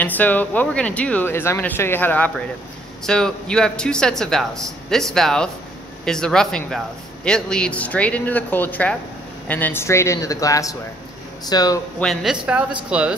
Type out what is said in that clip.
And so what we're going to do is I'm going to show you how to operate it. So you have two sets of valves. This valve is the roughing valve. It leads straight into the cold trap and then straight into the glassware. So when this valve is closed,